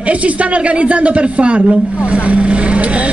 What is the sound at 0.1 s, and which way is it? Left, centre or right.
Speech, right.